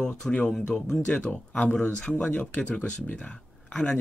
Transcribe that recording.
두려움도 문제도 아무런 상관이 없게 될 것입니다. 하나님.